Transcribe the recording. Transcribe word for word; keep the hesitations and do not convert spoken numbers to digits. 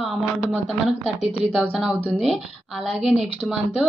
Amount మొత్తం మనకు thirty three thousand అవుతుంది. అలాగే నెక్స్ట్ మంత్.